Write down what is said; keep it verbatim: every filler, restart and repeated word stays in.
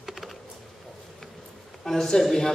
And as I said, we have.